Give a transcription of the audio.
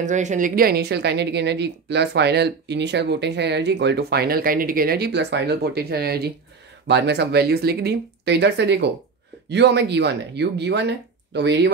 Conservation लिख दिया, initial kinetic energy plus final initial potential energy equal to final kinetic energy plus final potential energy. बाद में सब values लिख दी। तो इधर से देखो, यू हमें गिवन है, you given है, तो वेरिएबल।